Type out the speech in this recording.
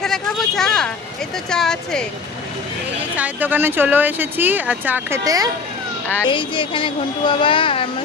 এখানে খাবো চা, এই তো চা আছে। এই যে চায়ের দোকানে চলেও এসেছি আর চা খেতে। আর এই যে এখানে ঘন্টু বাবা।